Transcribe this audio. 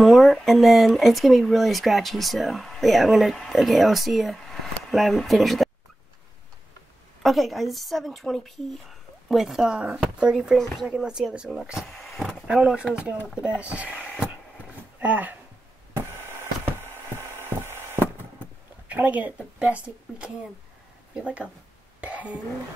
More, and then it's gonna be really scratchy, so yeah, I'm gonna, okay, I'll see you when I'm finished with that. Okay guys, it's 720p with 30 frames per second. Let's see how this one looks. I don't know which one's gonna look the best. Ah. Trying to get it the best we can. We have like a pen.